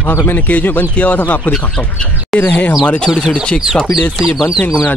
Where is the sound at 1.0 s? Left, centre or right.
Left.